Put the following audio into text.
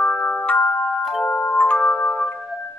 (no speech)